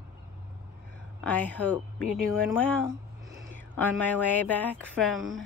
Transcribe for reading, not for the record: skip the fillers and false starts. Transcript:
I hope you're doing well. On my way back from